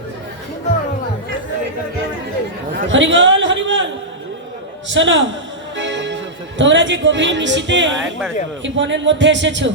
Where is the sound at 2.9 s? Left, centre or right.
Right.